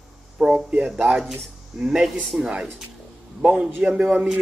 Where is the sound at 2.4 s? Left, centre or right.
Right.